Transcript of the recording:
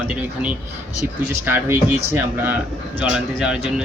আমাদের ওইখানে শিব পুজো স্টার্ট হয়ে গিয়েছে। আমরা জল আনতে যাওয়ার জন্য।